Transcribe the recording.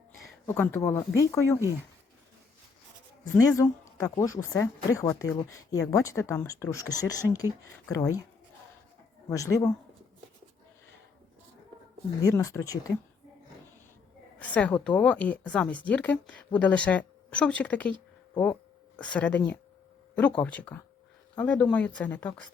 Окантувала бійкою і знизу також усе прихватило. І, як бачите, там трошки ширшенький край. Важливо вірно строчити. Все готово, і замість дірки буде лише шовчик такий посередині рукавчика. Але, думаю, це не так.